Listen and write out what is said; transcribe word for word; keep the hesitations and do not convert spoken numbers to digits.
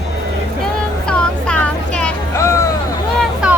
หนึ่งสองสามแกะ หนึ่งสอง